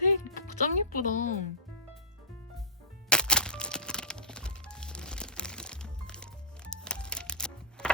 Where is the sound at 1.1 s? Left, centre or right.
Centre.